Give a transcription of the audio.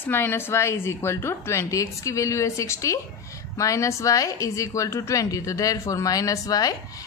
Minus y is equal to 20। X की value है 60, minus y is equal to 20, तो therefore minus Y.